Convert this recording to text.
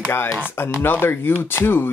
Guys, another Youtooz.